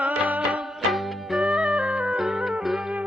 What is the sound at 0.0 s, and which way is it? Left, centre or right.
Music, right.